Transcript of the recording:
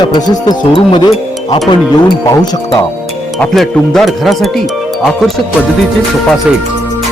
प्रशस्त शोरूम मध्ये आपण येऊन पाहू शकता आपल्या टुमदार घरासाठी आकर्षक पद्धतीचे सोफा सेट.